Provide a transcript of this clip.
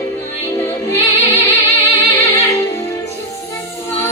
Find the bear, just as